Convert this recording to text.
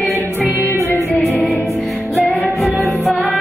Breathe within. Let the fire.